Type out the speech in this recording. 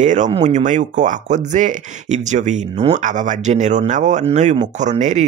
Rero mu nyuma y'uko akoze ivyo bintu, aba bagenero nabo n'uyu mukoroneri.